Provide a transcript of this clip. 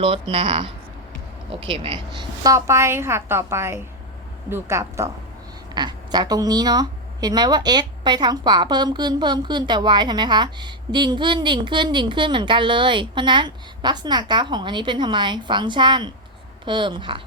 ลดนะคะ โอเคไหม ต่อไปค่ะ ต่อไป ดูกราฟต่อ อ่ะ จากตรงนี้เนาะ เห็นไหมว่า x ไปทางขวาเพิ่มขึ้นเพิ่มขึ้นแต่ y ทำไมคะ ดิ่งขึ้นดิ่งขึ้นดิ่งขึ้นเหมือนกันเลย เพราะนั้นลักษณะกราฟของอันนี้เป็นทำไม ฟังก์ชันเพิ่มค่ะ